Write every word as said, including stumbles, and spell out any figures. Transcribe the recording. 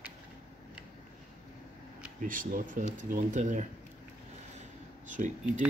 Wee slot for it to go into there. So you do.